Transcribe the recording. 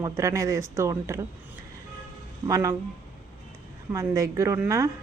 ముద్ర అనేది వేస్తూ ఉంటారు. మనం మన దగ్గర ఉన్న.